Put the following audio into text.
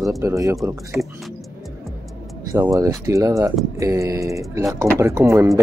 Pero yo creo que sí, pues, es agua destilada. La compré como en